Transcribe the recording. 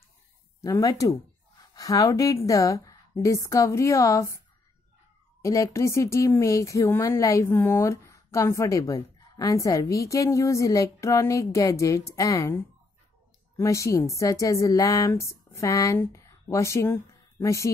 Number 2. How did the discovery of electricity make human life more comfortable? Answer. We can use electronic gadgets and machines such as lamps, fan, washing machine.